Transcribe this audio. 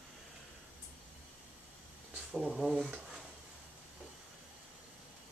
It's full of mold.